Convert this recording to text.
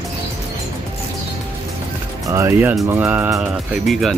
Ayan mga kaibigan.